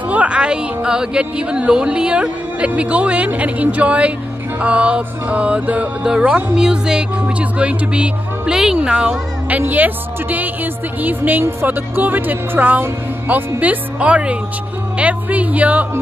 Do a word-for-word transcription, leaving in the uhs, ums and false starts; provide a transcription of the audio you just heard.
Before I uh, get even lonelier, let me go in and enjoy uh, uh, the, the rock music which is going to be playing now. And yes, today is the evening for the coveted crown of Miss Orange. Every year,